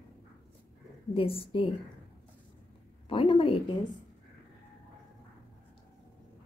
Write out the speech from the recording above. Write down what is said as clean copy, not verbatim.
This day. Point number 8 is,